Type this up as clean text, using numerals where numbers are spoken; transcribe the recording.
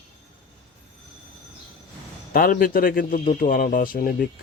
তার ভিতরে কিন্তু দুটো আনারস উনি।